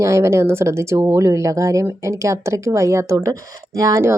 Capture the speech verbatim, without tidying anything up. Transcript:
ഞാൻ ഇവനെ ഒന്നും ശ്രദ്ധിച്ചു പോലുമില്ല. കാര്യം എനിക്ക് അത്രയ്ക്ക് വയ്യാത്തതുകൊണ്ട് ഞാനും.